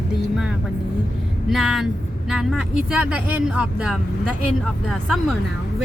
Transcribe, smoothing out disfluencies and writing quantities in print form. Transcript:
ดีมากวันนี้ นานนานมาก It's at the end of the summer now.